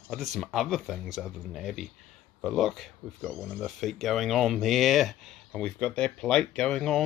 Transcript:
I did some other things other than Abbee. But look, we've got one of the feet going on there, and we've got that plate going on